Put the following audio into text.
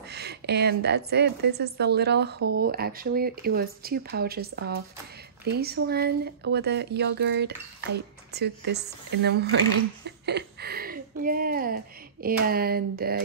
And that's it. This is the little hole. Actually, it was two pouches of this one with the yogurt. I took this in the morning. Yeah, and